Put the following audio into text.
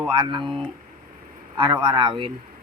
Ng araw-arawin.